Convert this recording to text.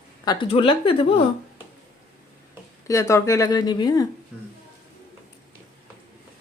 আর একটু ঝোল লাগবে, দেবো? ঠিক আছে, তরকারি লাগলে নিবি। হ্যাঁ।